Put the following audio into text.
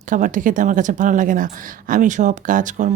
খাবারটা খেতে আমার কাছে ভালো লাগে না। আমি সব কাজকর্ম।